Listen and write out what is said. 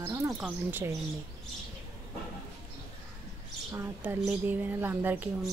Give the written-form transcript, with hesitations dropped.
నాకు కామెంట్ చేయండి. ఆ తల్లి దీవెనలు అందరికీ.